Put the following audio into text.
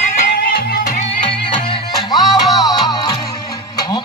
(no speech)